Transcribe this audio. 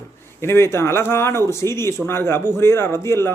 எனவே தான் அழகான ஒரு செய்தியை சொன்னார்கள். அபூ ஹுரைரா ரலியல்லாஹு.